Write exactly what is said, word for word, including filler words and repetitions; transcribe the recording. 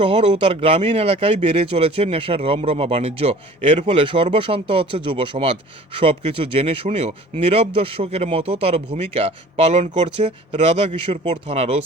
শহর ও তার গ্রামীণ এলাকায় বেড়ে চলেছে নেশার রমরমা বাণিজ্য। এর ফলে সর্বশান্ত হচ্ছে যুব সমাজ। সবকিছু জেনে শুনেও নীরব দর্শকের মতো তার ভূমিকা পালন করছে রাধাকিশোরপুর থানার।